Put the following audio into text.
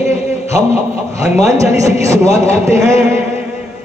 हम हनुमान चालीसा की शुरुआत करते हैं।